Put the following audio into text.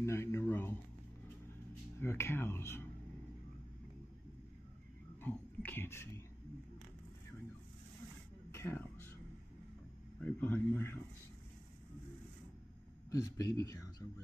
Night in a row. There are cows. Oh, you can't see. Here we go. Cows. Right behind my house. There's baby cows over